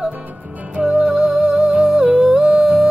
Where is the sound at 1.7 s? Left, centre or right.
Right.